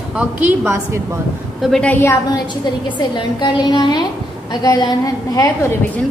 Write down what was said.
Hockey, basketball. तो बेटा ये आप लोगों ने अच्छी तरीके से लर्न कर लेना है, अगर लर्न है तो रिवीजन।